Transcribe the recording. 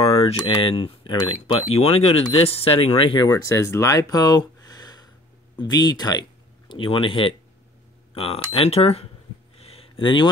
And everything. But you want to go to this setting right here where it says LiPo V type. You want to hit enter, and then you want